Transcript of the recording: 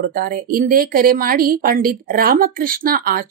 ಕೊಡುತ್ತಾರೆ. ಇಂದೇ ಕರೆ ಮಾಡಿ ಪಂಡಿತ್ ರಾಮಕೃಷ್ಣ.